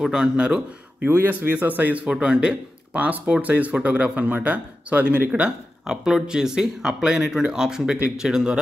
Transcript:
Photo అంటున్నారు. US visa size photo అంటే passport size photograph అనమాట. సో అది మీరు ఇక్కడ అప్లోడ్ చేసి అప్లై అనేటువంటి ఆప్షన్పై క్లిక్ చేయడం ద్వారా.